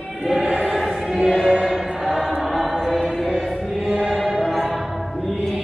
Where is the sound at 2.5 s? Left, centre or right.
Centre.